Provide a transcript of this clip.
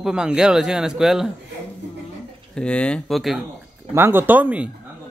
Pues manguero le decían en la escuela. Sí, porque mango Tommy.